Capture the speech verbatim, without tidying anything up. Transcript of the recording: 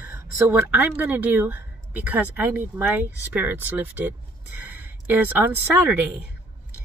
So what I'm gonna do, because I need my spirits lifted, is on Saturday,